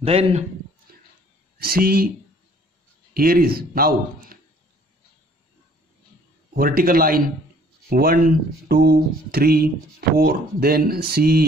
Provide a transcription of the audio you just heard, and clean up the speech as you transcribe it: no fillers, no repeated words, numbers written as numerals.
Then C, here is now vertical line 1, 2, 3, 4, then C.